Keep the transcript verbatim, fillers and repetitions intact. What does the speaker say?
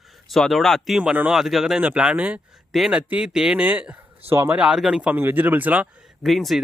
So அதோட அத்தியும் பண்ணணும். அதுக்காக தான் இந்த பிளானு. தேன் அத்தி, தேன், ஸோ அது மாதிரி ஆர்கானிக் ஃபார்மிங் வெஜிடபிள்ஸ்லாம், க்ரீன்ஸ்.